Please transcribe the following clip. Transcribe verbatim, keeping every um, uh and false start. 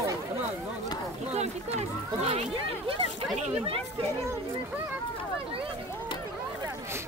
Come on, no, no, come on. Keep going, keep going. Come on.